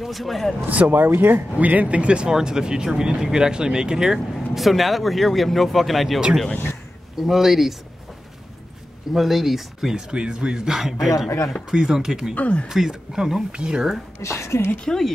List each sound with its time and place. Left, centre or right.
0.0 s speech: centre
0.7 s speech: right
1.6 s speech: right; by 4.2 s centre
4.6 s speech: centre
9.1 s speech: centre
10.1 s speech: centre
11.2 s speech: left
11.7 s speech: centre
12.4 s speech: left
12.6 s speech: centre
13.5 s speech: centre
14.2 s a woman's voice: left
14.9 s speech: centre